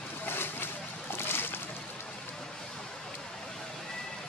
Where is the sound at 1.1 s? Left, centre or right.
Left.